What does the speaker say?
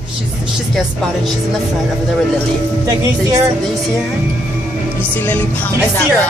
She's guest spotted. She's in the front over there with Lily. Can you see her? Do you see her? You see Lily pounding I see her.